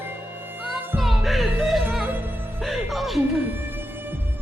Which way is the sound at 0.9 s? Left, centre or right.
Centre.